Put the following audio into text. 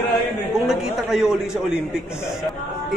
Kung nagkita kayo uli sa Olympics,